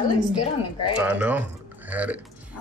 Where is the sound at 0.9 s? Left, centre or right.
Centre.